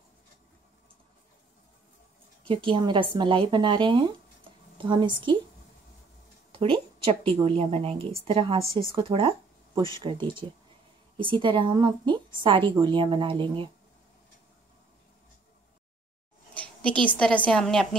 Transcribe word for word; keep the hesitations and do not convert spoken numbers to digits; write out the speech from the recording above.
क्योंकि हम रसमलाई बना रहे हैं तो हम इसकी थोड़ी चपटी गोलियां बनाएंगे। इस तरह हाथ से इसको थोड़ा पुश कर दीजिए। इसी तरह हम अपनी सारी गोलियां बना लेंगे। देखिए इस तरह से हमने अपनी।